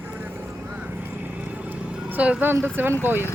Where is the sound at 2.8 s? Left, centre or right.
Right.